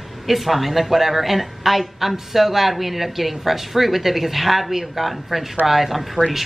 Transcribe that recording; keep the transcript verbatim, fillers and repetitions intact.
It's fine, like whatever. And I, I'm so glad we ended up getting fresh fruit with it, because had we have gotten French fries, I'm pretty sure